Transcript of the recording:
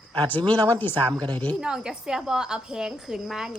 อาจสิมีรางวัลที่ 3 ก็ได้เด้ พี่น้องจะเชื่อบ่ เอาแผงขึ้นมานี่